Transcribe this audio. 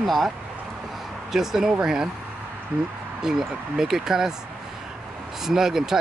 Knot, just an overhand. You make it kind of snug and tight.